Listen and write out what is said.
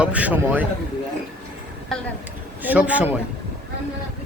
সব সময়, সব সময়।